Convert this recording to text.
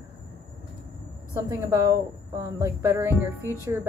Something about like bettering your future,